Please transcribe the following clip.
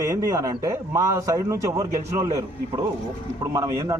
ఏంది అని అంటే మా సైడ్ నుంచి ఎవరు గెలిచిన వాళ్ళు లేరు. ఇప్పుడు మనం ఏంటంటే.